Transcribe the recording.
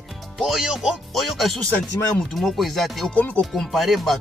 Mpo oyoka su sentiment ya motu moko eza te, okomi kocomparer bato.